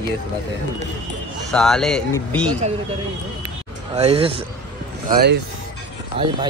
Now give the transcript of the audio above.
ये सुबह से साले निब्बी। आज भाई।